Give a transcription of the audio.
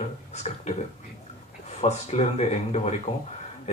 Script இது. ஃபர்ஸ்ட்லேருந்து end வரைக்கும்.